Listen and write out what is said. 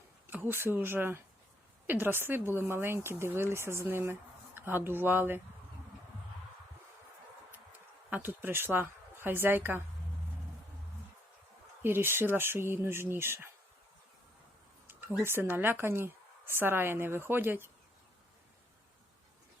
Гуси вже підросли, були маленькі, дивилися за ними, годували. А тут прийшла хазяйка і рішила, що їй нужніше. Гуси налякані, з сарая не виходять.